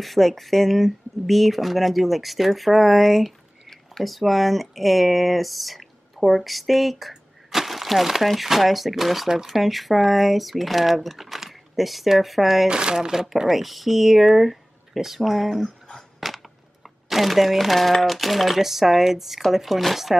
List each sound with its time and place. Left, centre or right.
0.0 s speech: centre
12.6 s speech: right
13.5 s speech: centre
16.2 s a sound: centre
16.8 s speech: centre